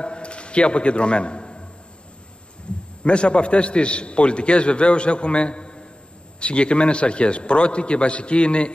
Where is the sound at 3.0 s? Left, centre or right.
Left.